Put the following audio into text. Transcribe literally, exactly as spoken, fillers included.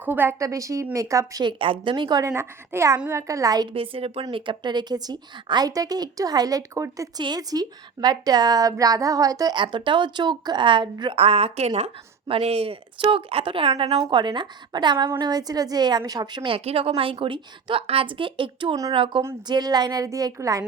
খুব একটা বেশি মেকআপ সে একদমই করে না, তাই আমিও একটা লাইট বেসের ওপর মেকআপটা রেখেছি। আইটাকে একটু হাইলাইট করতে চেয়েছি, বাট রাধা হয়তো এতটাও চোখ আঁকে না, মানে চোখ এত টানা টানাও করে না, বাট আমার মনে হয়েছিল যে আমি সবসময় একই রকম আই করি, তো আজকে একটু অন্যরকম জেল লাইনার দিয়ে একটু লাইনার।